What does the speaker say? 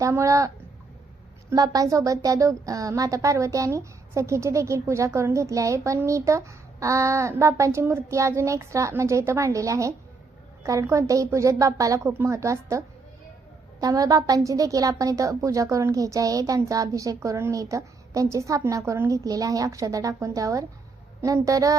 त्यामुळं बाप्पांसोबत त्या माता पार्वती आणि सखीची देखील पूजा करून घेतली आहे. पण मी इथं बाप्पांची मूर्ती अजून एक्स्ट्रा म्हणजे इथं मांडलेली आहे, कारण कोणत्याही पूजेत बाप्पाला खूप महत्त्व असतं. त्यामुळे बाप्पांची देखील आपण इथं पूजा करून घ्यायची आहे. त्यांचा अभिषेक करून मी इथं त्यांची स्थापना करून घेतलेली आहे, अक्षता टाकून त्यावर. नंतर.